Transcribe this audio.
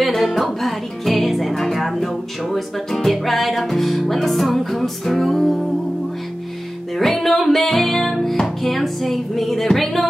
And nobody cares, and I got no choice but to get right up when the sun comes through. There ain't no man can save me, there ain't no